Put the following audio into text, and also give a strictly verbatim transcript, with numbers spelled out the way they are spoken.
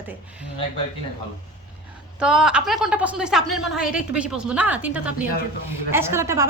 হুম, একবার কিনে ভালো। তো আপনার কোনটা পছন্দ হয়েছে? আপনার মনে হয় এটা একটু বেশি পছন্দ না? তিনটা তো আপনি অ্যাশ কালারটা বাবা।